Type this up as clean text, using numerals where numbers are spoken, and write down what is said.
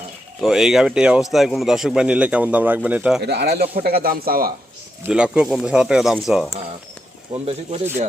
তো এই গাভিটি এই অবস্থায় কোনো দর্শক ভাই নিলে কেমন দাম রাখবেন এটা? এটা 2.5 লক্ষ টাকা দাম চাওয়া। 2,50,000 টাকা দাম চাওয়া। হ্যাঁ, কম বেশি করে দেওয়া।